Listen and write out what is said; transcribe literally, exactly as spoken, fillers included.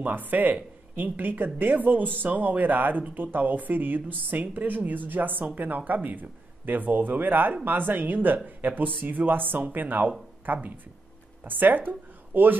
Má-fé implica devolução ao erário do total auferido sem prejuízo de ação penal cabível. Devolve ao erário, mas ainda é possível ação penal cabível. Tá certo? Hoje